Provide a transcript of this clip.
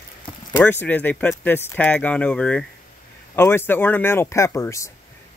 The worst of it is they put this tag on over. Oh, it's the ornamental peppers.